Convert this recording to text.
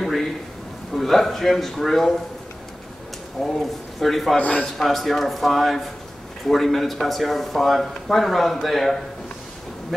Reed, who left Jim's Grill, oh, 35 minutes past the hour of 5, 40 minutes past the hour of 5, right around there.